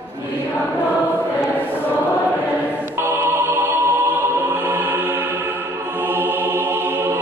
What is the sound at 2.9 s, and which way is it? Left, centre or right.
Music, right.